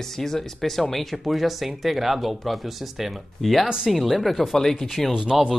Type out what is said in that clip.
Precisa, especialmente por já ser integrado ao próprio sistema. E assim, lembra que eu falei que tinha os novos